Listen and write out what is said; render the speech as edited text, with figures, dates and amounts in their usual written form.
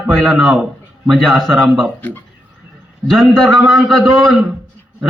पहिला नाव म्हणजे आसाराम बापू. जंतर क्रमांक 2.